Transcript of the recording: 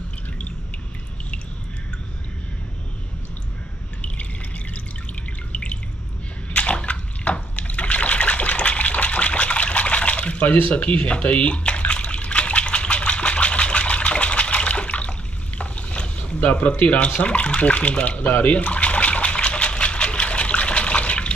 Faz isso aqui, gente, aí dá pra tirar, sabe? Um pouquinho da areia.